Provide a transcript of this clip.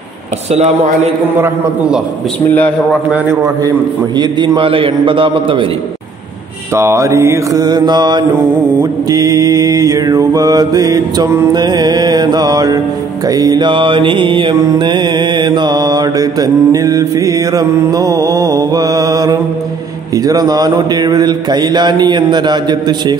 അസ്സലാമു അലൈക്കും വറഹ്മത്തുള്ളാഹി. ബിസ്മില്ലാഹിർ റഹ്മാനിർ റഹീം. മുഹിയുദ്ദീൻ മാല 80-ാമത്തെ വരി. താരീഖ് 470 ചൊന്നേ നാൾ കൈലാനിയെന്നേ നാട് തന്നിൽ ഫീറം നോവർ. ഹിജ്റ 470 കൈലാനി എന്ന രാജ്യത്ത് ശൈഖ്